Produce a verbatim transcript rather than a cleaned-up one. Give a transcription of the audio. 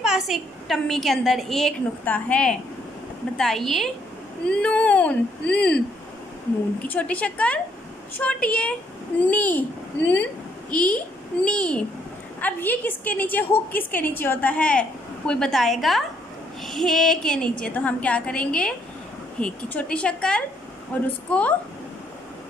पास एक टम्मी के अंदर एक नुक्ता है। बताइए। नून, न, नून की छोटी शक्ल छोटी है, नी, न, ई, नी। अब ये किसके नीचे, हुक किसके नीचे होता है, कोई बताएगा? हे के नीचे। तो हम क्या करेंगे, हे की छोटी शक्ल और उसको।